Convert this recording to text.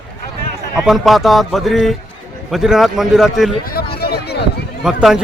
आपण पाहत आहात बद्रीनाथ मंदिरातील भक्तांची.